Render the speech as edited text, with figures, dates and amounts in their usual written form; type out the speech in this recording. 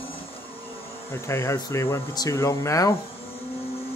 Okay, hopefully it won't be too long now.